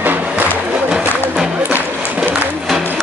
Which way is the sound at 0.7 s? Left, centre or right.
Centre.